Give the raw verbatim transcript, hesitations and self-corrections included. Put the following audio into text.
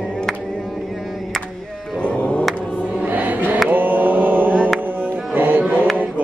Go, go, go.